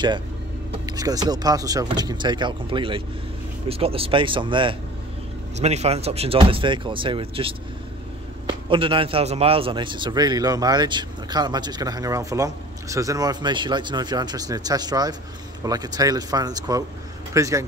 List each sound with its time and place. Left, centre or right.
0.7 s a man's voice: centre